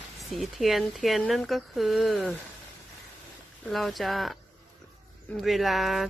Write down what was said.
สีเทียน เทียนนั่นก็คือ เราจะเวลา